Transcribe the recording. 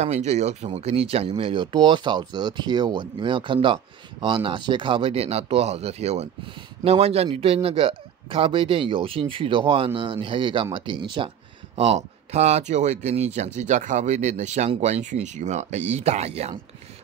下面就有什么跟你讲，有没有？有多少则贴文？有没有看到啊？哪些咖啡店？那多少则贴文？那万一你对那个咖啡店有兴趣的话呢，你还可以干嘛？点一下哦，他就会跟你讲这家咖啡店的相关讯息，有没有？已打烊。